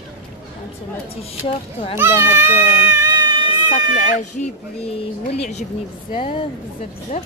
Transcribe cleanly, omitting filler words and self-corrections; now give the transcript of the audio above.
هانتوما تيشيرت، وعندها هاد ال sac العجيب اللي هو اللي عجبني بزاف بزاف بزاف.